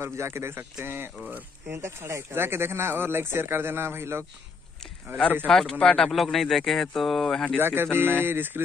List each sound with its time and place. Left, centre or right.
0.0 s speech: right
5.5 s a man's voice: centre
7.5 s speech: right